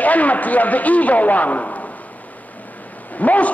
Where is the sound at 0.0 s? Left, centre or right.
Left.